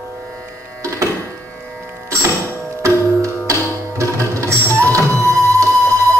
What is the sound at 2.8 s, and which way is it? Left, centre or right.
Music, right.